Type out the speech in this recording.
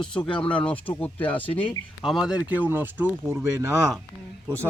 শস্যকে আমরা নষ্ট করতে আসিনি, আমাদের কেউ নষ্টও করবে না।